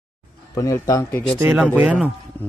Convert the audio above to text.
Pone el tanque. Este lang, kuya, no?